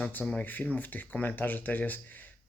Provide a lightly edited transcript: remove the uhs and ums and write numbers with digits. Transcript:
Moich filmów, tych komentarzy też jest.